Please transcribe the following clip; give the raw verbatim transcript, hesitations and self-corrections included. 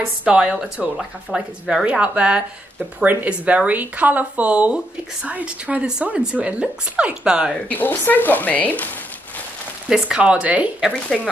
Style at all. Like, I feel like it's very out there. The print is very colourful. Excited to try this on and see what it looks like though. He also got me this cardi. Everything that